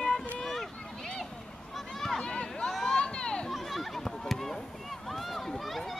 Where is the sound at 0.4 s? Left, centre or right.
Centre.